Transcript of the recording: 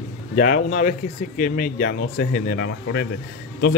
Ya una vez que se queme ya no se genera más corriente. Entonces